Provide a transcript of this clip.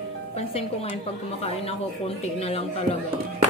Pansin ko ngayon pag kumakain ako, konti na lang talaga.